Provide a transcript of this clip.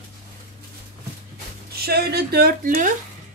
Şöyle dörtlü.